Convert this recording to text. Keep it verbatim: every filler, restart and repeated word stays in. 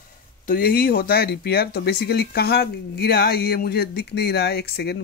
तो यही होता है रिपेयर। तो बेसिकली कहाँ गिरा ये मुझे दिख नहीं रहा है, एक सेकेंड।